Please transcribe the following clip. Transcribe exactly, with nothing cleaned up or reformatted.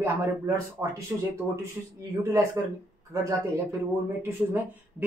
हमारे ब्लड्स और टिश्यूज है तो वो टिश्यूज यूटिलाइज कर कर जाते हैं या फिर वो उनमें टिश्यूज में।